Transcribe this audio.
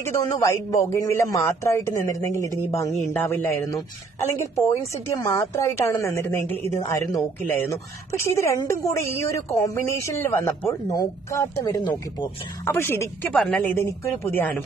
എനിക്ക് തോന്നുന്നു white bougainvillea മാത്രമായിട്ട് നിന്നിരുന്നെങ്കിൽ ഇതിന് ഈ ഭംഗി ഉണ്ടാവില്ലായിരുന്നു. അല്ലെങ്കിൽ പോയിൻസെറ്റിയ മാത്രമായിട്ടാണ് നിന്നിരുന്നെങ്കിൽ ഇത് ആരും നോക്കില്ലായിരുന്നു. പക്ഷെ ഇത് രണ്ടും കൂടെ ഈ ഒരു കോമ്പിനേഷനിൽ വന്നപ്പോൾ നോക്കാത്തവരും നോക്കിപ്പോകും. അപ്പൊ ശരിക്കും പറഞ്ഞാൽ ഇതെനിക്കൊരു പുതിയ അനുഭവം.